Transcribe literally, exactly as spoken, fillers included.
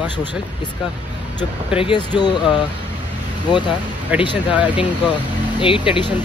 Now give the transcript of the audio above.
Social. इसका जो previous जो आ, वो था एडिशन था, I think eighth edition.